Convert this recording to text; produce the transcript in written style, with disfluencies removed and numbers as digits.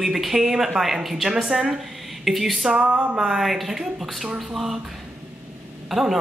We Became by N.K. Jemisin. If you saw my, did I do a bookstore vlog? I don't know.